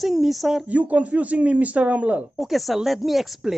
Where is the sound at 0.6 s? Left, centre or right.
Right.